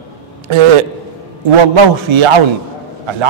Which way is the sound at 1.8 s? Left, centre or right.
Right.